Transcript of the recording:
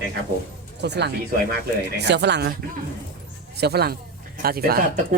นะครับผม คนฝรั่ง สีสวยมากเลยนะครับ เสือฝรั่งอะเสือฝรั่งตาสีฟ้า เป็นสัตว์ตระกู